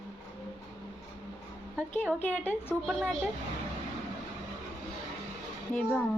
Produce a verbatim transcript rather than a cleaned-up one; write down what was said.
Okay okay കേട്ട് super നാട്ട്.